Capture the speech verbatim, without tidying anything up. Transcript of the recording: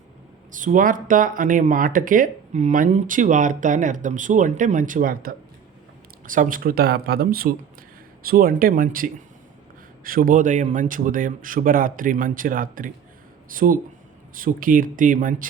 సువార్త అనే మాటకే మంచి వార్త అని అర్థం. సు అంటే మంచి వార్త, సంస్కృత పదం సు. సు అంటే మంచి. శుభోదయం మంచి ఉదయం, శుభరాత్రి మంచి రాత్రి, సు సుకీర్తి మంచి.